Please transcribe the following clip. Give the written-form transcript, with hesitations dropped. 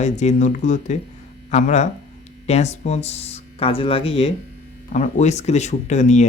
যে নোটগুলোতে আমরা ট্রান্সপোজ কাজে লাগিয়ে আমরা ওই স্কেলে সুরটাকে নিয়ে।